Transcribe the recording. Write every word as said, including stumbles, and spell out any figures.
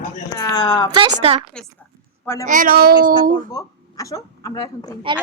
ফেস্তা। ফেস্তা। পয়লা Hello. বৈশাখের ফেস্তা করবো। আসো, আমরা এখন তিন।